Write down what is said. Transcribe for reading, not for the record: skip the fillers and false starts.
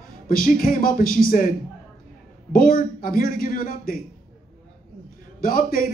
But she came up and she said, "Board, I'm here to give you an update. The update